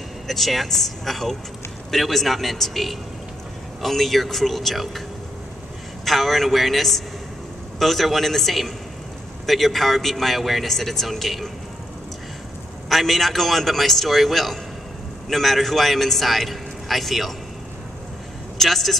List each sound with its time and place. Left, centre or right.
0.3 s a man's voice: centre
6.0 s a man's voice: centre
12.9 s a man's voice: centre
18.6 s a man's voice: centre